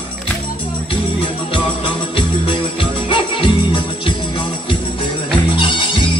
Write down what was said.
Me and my dog gonna pick a bale of cotton. Me and my chicken gonna pick a bale of hay.